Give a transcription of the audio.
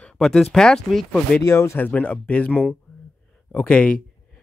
But this past week for videos has been abysmal. Okay.